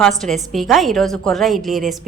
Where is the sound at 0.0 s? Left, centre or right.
Centre.